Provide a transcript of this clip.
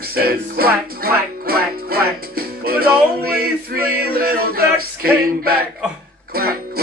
Says quack, quack, quack, quack. But only three little ducks came back. Oh. Quack.